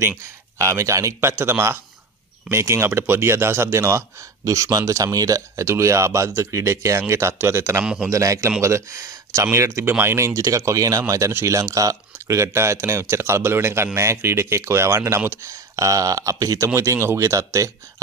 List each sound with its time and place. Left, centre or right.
0.2 s speech: right
4.5 s speech: right
7.8 s speech: centre
8.1 s speech: right